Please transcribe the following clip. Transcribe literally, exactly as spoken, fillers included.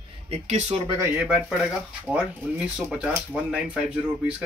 इक्कीस सौ रुपये का ये बैट पड़ेगा और उन्नीस सौ पचास one nine five zero rupees का।